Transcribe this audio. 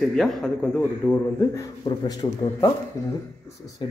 Area. அதுக்கு வந்து ஒரு டோர் வந்து ஒரு ப்ரெஸ் டோர் தான். இது வந்து.